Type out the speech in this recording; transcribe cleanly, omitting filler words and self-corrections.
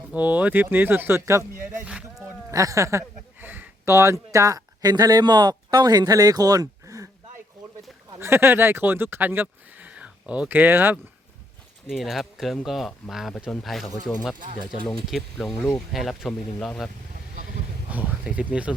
โอ้ทริปนี้สุดๆครับ เมียได้ดีทุกคน ก่อนจะเห็นทะเลหมอกต้องเห็นทะเลโคลน ได้โคลนไปทุกคัน ได้โคลนทุกคันครับ โอเคครับ นี่นะครับเคิร์มก็มาประจนภัยเขากระโจมครับ เดี๋ยวจะลงคลิปลงรูปให้รับชมอีกหนึ่งรอบครับ โอ้ในทริปนี้